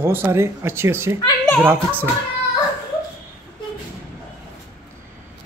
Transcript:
बहुत सारे अच्छे अच्छे ग्राफिक्स हैं।